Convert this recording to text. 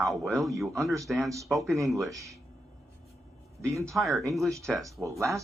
How well you understand spoken English. The entire English test will last.